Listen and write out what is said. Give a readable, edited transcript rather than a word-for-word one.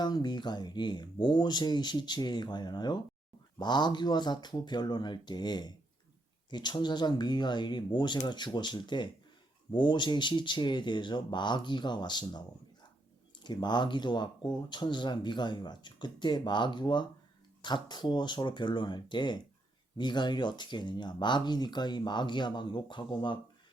미가엘이 모세의 시체에 관련하여 마귀와 다투 변론할 때에, 이 천사장 미가엘이 모세가 죽었을 때 모세의 시체에 대해서 마귀가 왔었나 봅니다. 마귀도 왔고 천사장 미가엘이 왔죠. 그때 마귀와 다투어 서로 변론할 때 미가엘이 어떻게 했느냐. 마귀니까 이 마귀야 막 욕하고 막.